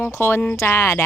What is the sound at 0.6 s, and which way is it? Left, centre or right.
Speech, left.